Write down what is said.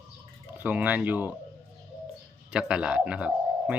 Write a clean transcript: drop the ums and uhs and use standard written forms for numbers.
ส่งงานอยู่ จักราชนะครับไม่